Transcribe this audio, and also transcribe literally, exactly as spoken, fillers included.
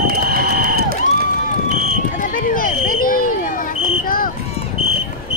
Ada Benny, Benny, malah Benny.